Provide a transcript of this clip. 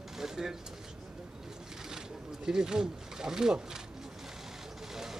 تليفون عبد الله.